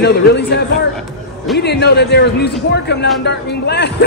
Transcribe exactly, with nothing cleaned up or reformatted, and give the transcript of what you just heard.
You know the really sad part? We didn't know that there was new support coming out in Darkwing Blast.